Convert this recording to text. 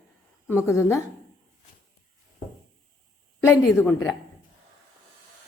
നമുക്കിതൊന്ന് ബ്ലെൻഡ് ചെയ്ത് കൊണ്ടുവരാം.